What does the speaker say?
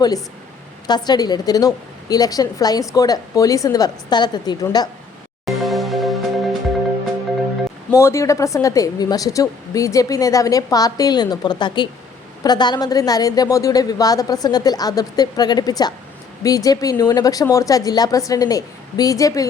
Police കസ്റ്റഡിയിലെടുത്തിരുന്നു. Election flying squad, police എന്നിവർ സ്ഥലത്തെത്തിയിട്ടുണ്ട്. മോദിയുടെ പ്രസംഗത്തെ വിമർശിച്ചു. ബിജെപി നേതാവിനെ പാർട്ടിയിൽ നിന്നും പുറത്താക്കി. പ്രധാനമന്ത്രി നരേന്ദ്രമോദിയുടെ വിവാദ പ്രസംഗത്തിൽ അതൃപ്തി പ്രകടിപ്പിച്ച ബിജെപി ന്യൂനപക്ഷ മോർച്ച ജില്ലാ പ്രസിഡന്റിനെ ബിജെപിയിൽ.